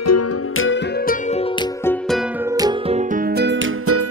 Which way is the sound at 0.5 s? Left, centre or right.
Left.